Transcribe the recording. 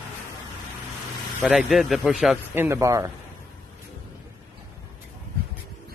But I did the push-ups in the bar.